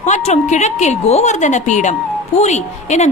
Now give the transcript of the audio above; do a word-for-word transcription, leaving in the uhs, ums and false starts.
மற்றும் கிழக்கில் கோவர்தன பீடம் பூரி என.